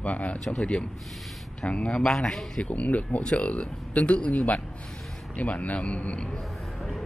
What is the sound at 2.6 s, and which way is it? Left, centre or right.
Speech, left.